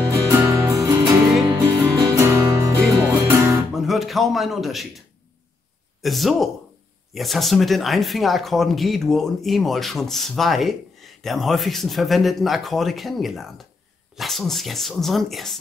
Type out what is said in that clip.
G, E-Moll. Man hört kaum einen Unterschied. So, jetzt hast du mit den Einfingerakkorden G-Dur und E-Moll schon zwei der am häufigsten verwendeten Akkorde kennengelernt. Lass uns jetzt unseren ersten